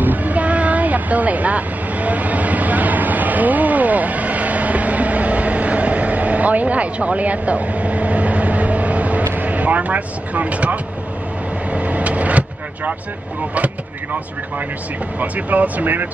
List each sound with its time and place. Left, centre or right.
0.0 s vehicle: right
9.3 s speech: right
11.7 s vehicle: right
15.1 s speech: right